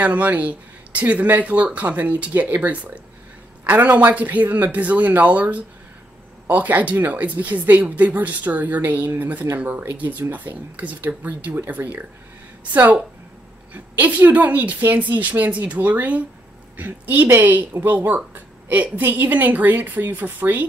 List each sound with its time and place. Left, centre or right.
0.0 s a woman's voice: right
13.7 s a woman's voice: right